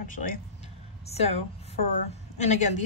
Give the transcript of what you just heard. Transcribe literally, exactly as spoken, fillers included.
Actually. So for, and again, these